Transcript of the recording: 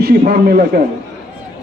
কৃষি ফার্ম এলাকায়।